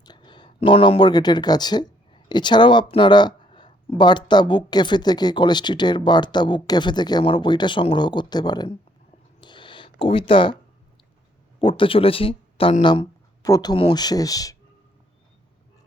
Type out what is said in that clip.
9 নম্বর গেটের কাছে। এছাড়াও আপনারা বার্তা বুক ক্যাফে থেকে, কলেজ স্ট্রিটের বার্তা বুক ক্যাফে থেকে আমার বইটা সংগ্রহ করতে পারেন। কবিতা পড়তে চলেছি, তার নাম প্রথম ও শেষ।